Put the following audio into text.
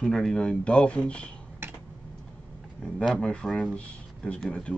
299 Dolphins. And that, my friends, is going to do